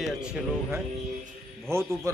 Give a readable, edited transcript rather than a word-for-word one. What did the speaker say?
अच्छे लोग हैं, बहुत ऊपर।